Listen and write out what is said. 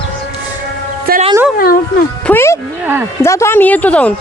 चला आणू फुई, जातो आम्ही, येतो जाऊन.